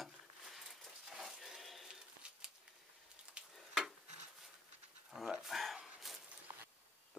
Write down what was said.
Alright.